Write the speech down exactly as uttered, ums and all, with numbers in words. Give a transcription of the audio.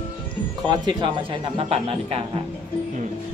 คอร์สที่เขามาใช้นำหน้าปัดนาฬิกาค่ะอืม